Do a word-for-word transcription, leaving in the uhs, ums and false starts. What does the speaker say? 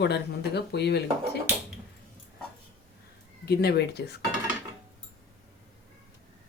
చేసుకోవడానికి ముందుగా పొయ్యి వెలిగించి గిన్నె వేడి చేసుకోవాలి.